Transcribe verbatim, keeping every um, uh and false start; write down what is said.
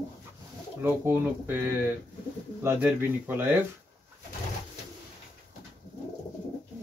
Locul unu pe, la Derby Nicolaev.